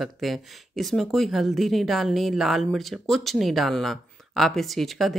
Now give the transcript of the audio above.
सकते हैं। इसमें कोई हल्दी नहीं डालनी, लाल मिर्च कुछ नहीं डालना। आप इस चीज़ का।